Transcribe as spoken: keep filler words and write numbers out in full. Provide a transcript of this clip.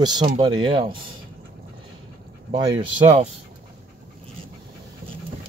With somebody else. By yourself.